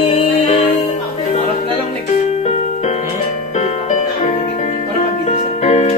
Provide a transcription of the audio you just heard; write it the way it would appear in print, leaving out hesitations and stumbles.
Harap na lang next. Para mabilis.